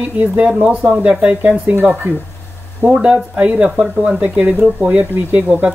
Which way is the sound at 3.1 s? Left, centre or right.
Right.